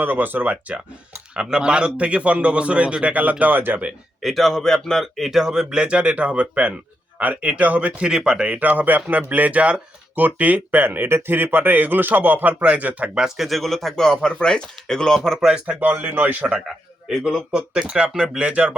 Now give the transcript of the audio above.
বছর বাচ্চা, আপনার মানে 12 থেকে 15 বছর এই দুইটা কালার দেওয়া যাবে। এটা হবে আপনার, এটা হবে ব্লেজার, এটা হবে প্যান্ট, আর এটা হবে থ্রি পার্টে। এটা হবে আপনার ব্লেজার, কোটি, প্যান্ট, এটা থ্রি পার্টে। এগুলো সব অফার প্রাইসে থাকবে আজকে। যেগুলো থাকবে অফার প্রাইস, এগুলো অফার প্রাইস থাকবে অনলি 900 টাকা। এগুলো প্রত্যেকটা আপনার ব্লেজার।